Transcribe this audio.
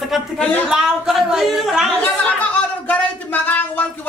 Ama order garayti magaaga walki.